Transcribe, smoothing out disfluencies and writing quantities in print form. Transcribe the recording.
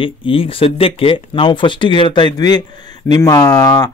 ಈಗ ಸದ್ಯಕ್ಕೆ ನಾವು ಫಸ್ಟಿಗೆ ಹೇಳ್ತಾ ಇದ್ವಿ ನಿಮ್ಮ.